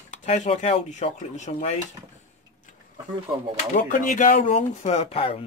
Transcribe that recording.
Tastes like Aldi chocolate in some ways. I think we've got What can you go wrong for a pound?